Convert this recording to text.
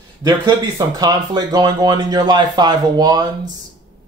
There could be some conflict going on in your life, Five of Wands.